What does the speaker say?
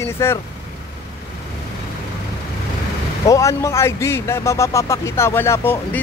Ni sir. O anumang ID na mapapakita, wala po. Hindi.